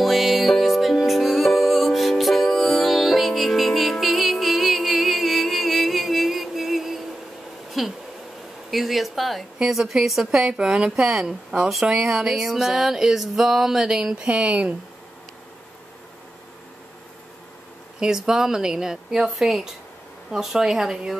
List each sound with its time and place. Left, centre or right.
0.0 s music: centre
7.8 s a sound: centre
9.6 s a woman's voice: centre
10.4 s music: centre
14.2 s speech: right
17.9 s music: centre
19.2 s a woman's voice: centre
20.2 s music: centre